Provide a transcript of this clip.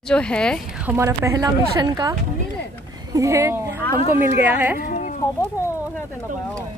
जो है हमारा पहला मिशन का ये हमको मिल गया है। 접어서 해야 되나 봐요.